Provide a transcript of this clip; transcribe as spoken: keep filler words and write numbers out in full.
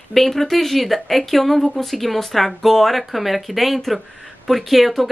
Bem protegida. É que eu não vou conseguir mostrar agora a câmera aqui dentro, porque eu tô